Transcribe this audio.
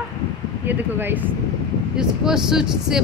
ये देखो गाइस, इसको स्विच से।